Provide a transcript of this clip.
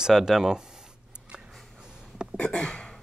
Sad demo.